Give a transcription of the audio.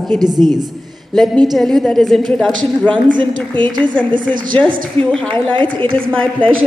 Disease. Let me tell you that his introduction runs into pages, and this is just few highlights. It is my pleasure.